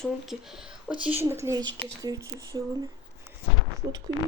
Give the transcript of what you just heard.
Рисунки. Оці ще наклеечки остаються, все вони. Фоткаю.